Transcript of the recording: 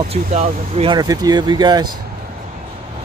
2,350 of you guys.